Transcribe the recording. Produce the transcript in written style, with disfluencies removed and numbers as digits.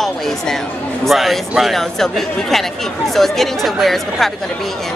Always now. Right, so it's, you know, so we kind of keep, so it's getting to where it's probably going to be in